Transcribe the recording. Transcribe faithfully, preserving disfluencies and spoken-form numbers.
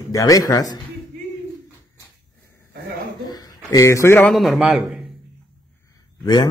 De abejas. ¿Estás grabando tú? Eh, estoy grabando normal, güey. Vean.